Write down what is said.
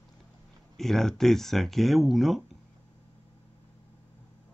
E l'altezza che è 1.